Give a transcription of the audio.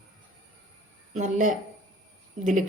നല്ല ഇതിൽ.